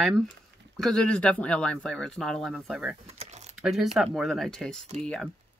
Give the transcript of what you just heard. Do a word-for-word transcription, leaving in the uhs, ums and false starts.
Because it is definitely a lime flavor. It's not a lemon flavor. I taste that more than I taste the um,